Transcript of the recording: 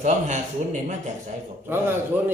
250 นี่มาจากไสก็ 250